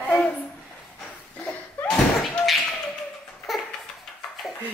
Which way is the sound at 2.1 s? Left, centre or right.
Centre.